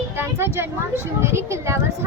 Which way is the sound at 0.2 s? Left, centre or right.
Right.